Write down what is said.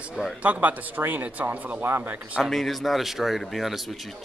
Right. Talk about the strain it's on for the linebackers. I mean, it's not a strain, to be honest with you.